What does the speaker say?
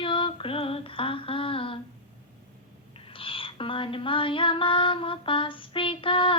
ক্রোধঃ মন্ময়া মামুপাশ্রিতা।